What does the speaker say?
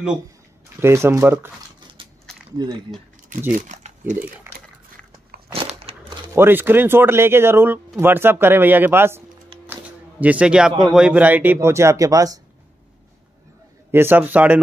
Look, रेशम work, ये देखिए जी, ये देखिए। और स्क्रीनशॉट लेके जरूर व्हाट्सअप करें भैया के पास, जिससे कि आपको वही वैरायटी पहुंचे आपके पास। ये सब 9.5।